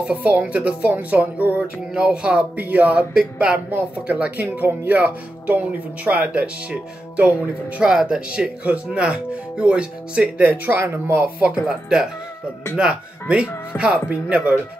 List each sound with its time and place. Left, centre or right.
0.0 s speech: right
7.8 s speech: centre
10.3 s speech: right
11.2 s speech: right
11.6 s speech: centre
12.7 s speech: centre